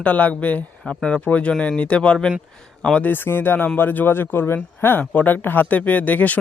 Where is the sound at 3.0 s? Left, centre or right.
Left.